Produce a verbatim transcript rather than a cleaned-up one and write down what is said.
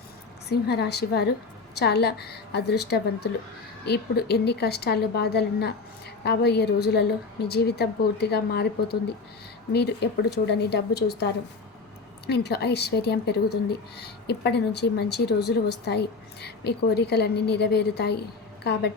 సింహరాశి వారు చాలా అదృష్టవంతులు. ఇప్పుడు ఎన్ని కష్టాలు బాధలున్నా రాబోయే రోజులలో మీ జీవితం పూర్తిగా మారిపోతుంది. మీరు ఎప్పుడు చూడని డబ్బు చూస్తారు. ఇంట్లో ఐశ్వర్యం పెరుగుతుంది. ఇప్పటి నుంచి మంచి రోజులు వస్తాయి. మీ కోరికలన్నీ నెరవేరుతాయి. కాబట్టి.